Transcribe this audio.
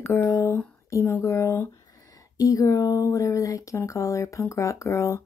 Girl, emo girl, e-girl, whatever the heck you want to call her, punk rock girl.